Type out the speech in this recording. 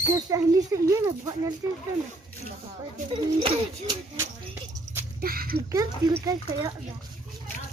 Kasa ini se iya na buat nanti sana. Kan tilkai saya.